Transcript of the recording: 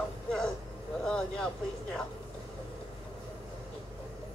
Oh, no, please, no.